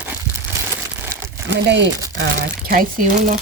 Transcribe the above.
ไม่ได้ ใช้ซิ้วเนาะ